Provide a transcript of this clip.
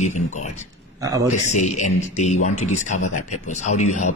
In God per se, and they want to discover their purpose. How do you help?